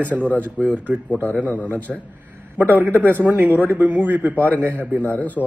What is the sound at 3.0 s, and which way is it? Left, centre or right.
A man's voice, right.